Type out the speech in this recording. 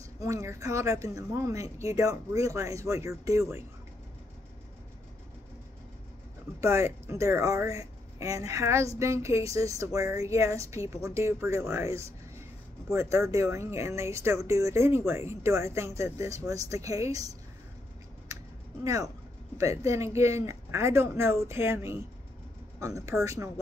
When you're caught up in the moment, you don't realize what you're doing. But there are and has been cases to where, yes, people do realize what they're doing and they still do it anyway. Do I think that this was the case? No. But then again, I don't know Tammy on the personal